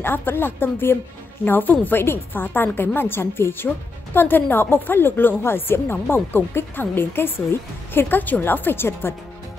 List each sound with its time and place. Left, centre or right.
0.0 s a woman's voice: left